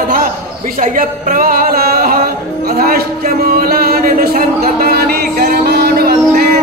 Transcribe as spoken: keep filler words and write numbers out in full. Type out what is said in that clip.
विषयप्रवालाः अधश्च मूलानि सन्ततानि कर्मानुबन्धे।